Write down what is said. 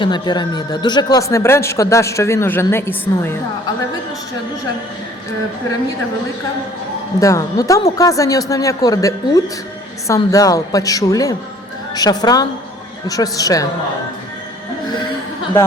Піраміда. Дуже класний бренд, шкода, що він уже не існує. Да, але видно, що дуже піраміда велика. Да. Ну там указані основні акорди: уд, сандал, пачулі, шафран і щось ще. Да.